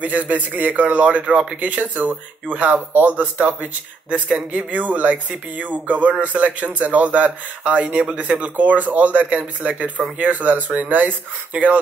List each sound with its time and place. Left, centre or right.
0.0 s speech: right